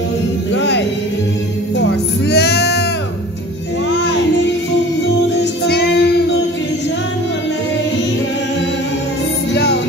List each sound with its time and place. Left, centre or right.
0.5 s music: left
5.4 s music: left
9.5 s music: left